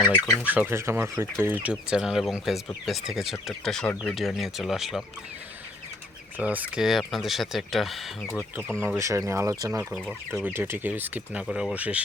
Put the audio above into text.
আলাইকুম। শখের খামার ফরিদপুর ইউটিউব চ্যানেল এবং ফেসবুক পেজ থেকে ছোট্ট একটা শর্ট ভিডিও নিয়ে চলে আসলাম। তো আজকে আপনাদের সাথে একটা গুরুত্বপূর্ণ বিষয় নিয়ে আলোচনা করব। তো ভিডিওটিকে স্কিপ না করে অবশ্যই।